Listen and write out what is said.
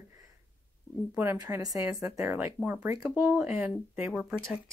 What I'm trying to say is that they're like more breakable and they were protected.